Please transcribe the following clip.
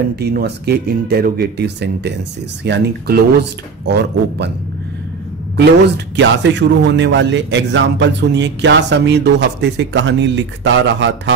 Continuous के interrogative sentences यानी closed और ओपन। क्लोज्ड क्या से शुरू होने वाले, एग्जाम्पल सुनिए। क्या समीर 2 हफ्ते से कहानी लिखता रहा था?